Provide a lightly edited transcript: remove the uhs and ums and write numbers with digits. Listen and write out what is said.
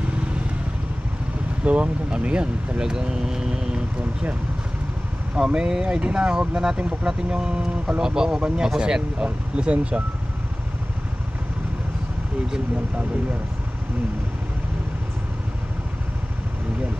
Dawang ko. Ano yan? Talagang kwan siya. Oh, may ID na, huwag na natin buklatin yung kaloob-looban niya. Opo, sir. Oh. Lisensya. Eagle ng Cavalier. Eagle.